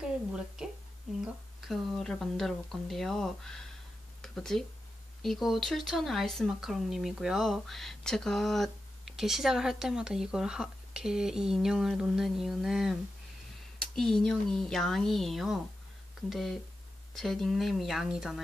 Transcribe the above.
모래깨인가? 그거를 만들어 볼 건데요. 그 뭐지? 이거 출처는 아이스 마카롱님이고요. 제가 이렇게 시작을 할 때마다 이걸 이렇게 이 인형을 놓는 이유는 이 인형이 양이에요. 근데 제 닉네임이 양이잖아요.